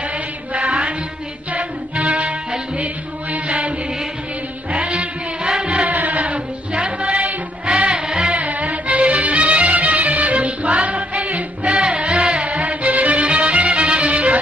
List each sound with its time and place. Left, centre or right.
0.5 s mantra: right
1.5 s music: right
5.9 s music: right
8.4 s music: right